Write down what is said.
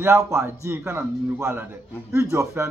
N'i y'a ko a ji in kana ɲugu a la dɛ, i jɔ fɛn.